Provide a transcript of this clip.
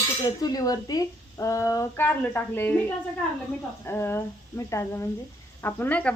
तिकडे चुलीवरती कारलं टाकले. मिठाचं कारलं, मिठाचं. मिठाचं म्हणजे आपण नाही का.